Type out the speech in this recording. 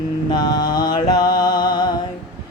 നാളായി.